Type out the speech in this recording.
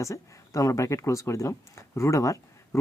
আছে। তো আমরা ব্র্যাকেট ক্লোজ করে দিলাম, রুট ওভার।